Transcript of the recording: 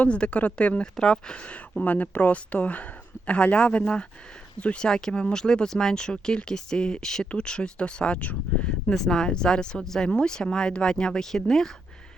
З декоративних трав у мене просто галявина з усякими, можливо, зменшу кількість і ще тут щось досаджу. Не знаю, зараз от займуся, маю 2 дня вихідних.